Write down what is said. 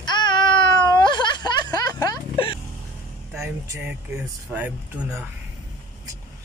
Ow! Time check is 5 to na.